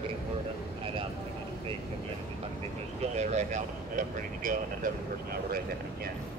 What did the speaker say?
Right now, ready to go, and 7 personnel right that you can.